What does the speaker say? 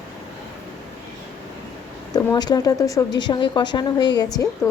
তো মশলাটা তো সবজির সঙ্গে কষানো হয়ে গেছে। তো